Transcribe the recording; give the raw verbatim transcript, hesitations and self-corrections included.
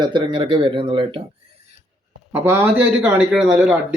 എത്ര ഇങ്ങനെയൊക്കെ വരുന്നത് കേട്ടോ. അപ്പോൾ ആദ്യമായിട്ട് കാണിക്കണ നല്ലൊരു അടി.